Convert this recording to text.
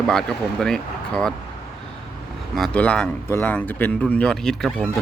บาทครับผมตัวนี้คอร์ส มาตัวล่างตัวล่างจะเป็นรุ่นยอดฮิตครับผมตัว